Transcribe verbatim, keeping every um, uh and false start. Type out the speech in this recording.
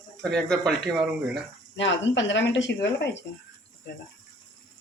तर एकदा पलटी मारून घे ना. नाही, अजून पंधरा मिनटं शिजवायला पाहिजे आपल्याला.